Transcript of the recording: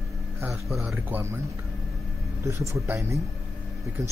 as per our requirement. This is for timing. We can